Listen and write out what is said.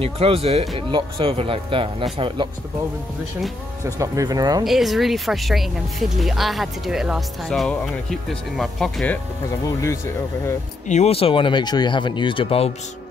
You close it, it locks over like that, and that's how it locks the bulb in position, so it's not moving around. It is really frustrating and fiddly. I had to do it last time. So I'm going to keep this in my pocket because I will lose it over here. You also want to make sure you haven't used your bulbs.